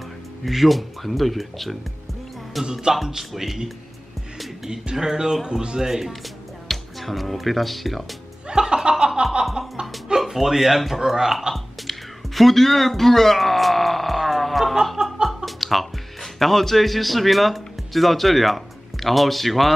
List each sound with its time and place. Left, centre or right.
0.5 s speech: centre
2.7 s speech: centre
4.9 s speech: centre
5.8 s speech: centre
6.7 s speech: centre
8.5 s chuckle: centre
9.8 s music: right
10.2 s speech: centre
11.5 s music: centre
15.2 s speech: centre